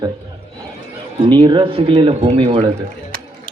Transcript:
ನೀರ ಸಿಗ್ಲಿಲ್ಲ ಭೂಮಿ ಒಳಗೆ.